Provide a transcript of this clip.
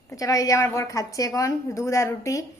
তো চলো, এই যে আমার বর খাচ্ছে এখন দুধ আর রুটি।